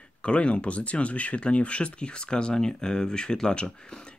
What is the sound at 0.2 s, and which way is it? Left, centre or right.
Speech, left.